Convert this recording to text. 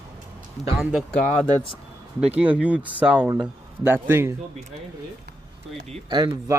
Down the car that's making a huge sound. That thing. So behind it, so deep. And